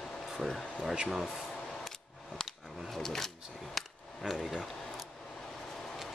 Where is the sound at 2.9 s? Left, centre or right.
Centre.